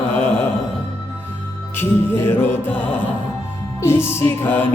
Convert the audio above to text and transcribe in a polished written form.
기회로다. 이 시간은.